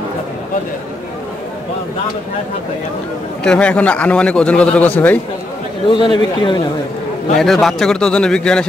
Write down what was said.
এটা ভাই এখন আনুমানিক ওজন কতটুকু আছে ভাই? ওজনে বিক্রি হবে না ভাই। না, এটা বাচ্চা করে তো ওজনে বিক্রি হয় না।